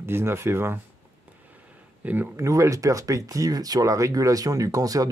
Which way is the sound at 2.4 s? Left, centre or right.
Right.